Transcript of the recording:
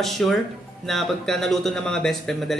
Sure na pagka naluto ng mga best friend, madali.